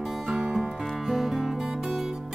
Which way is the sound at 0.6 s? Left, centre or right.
Centre.